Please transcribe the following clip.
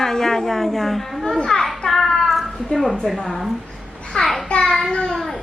อย่าอย่าอย่า ถ่ายตา ที่จะหล่นใส่น้ำ ถ่ายตาหน่อย